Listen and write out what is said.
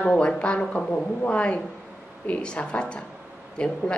Maua ai le palota muamua ai i Safata. Lea na tulai.